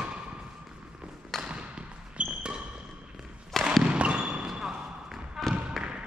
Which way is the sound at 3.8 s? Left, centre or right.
Right.